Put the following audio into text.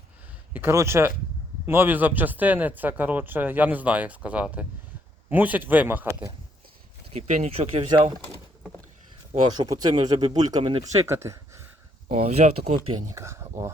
І, коротше, нові запчастини, це, коротше, я не знаю, як сказати. Мусять вимахати. Такий пенічок я взяв. О, щоб оцими вже бибульками не пшикати. О, взяв такого пеніка. О.